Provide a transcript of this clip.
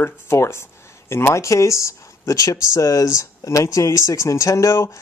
4th. In my case, the chip says 1986 Nintendo.